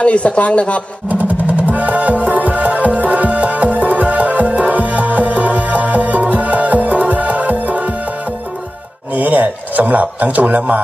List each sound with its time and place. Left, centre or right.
0.0 s speech: left
1.6 s music: right
9.1 s a sound: right